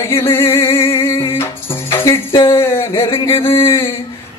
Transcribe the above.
Rail கிட்ட நெருங்குது.